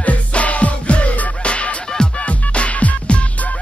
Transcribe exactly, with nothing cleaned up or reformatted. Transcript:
It's all good.